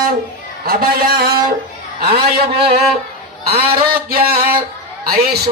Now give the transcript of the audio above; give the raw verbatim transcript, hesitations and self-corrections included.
అభయ ఆయువు ఆరోగ్య ఐశ్వర్య.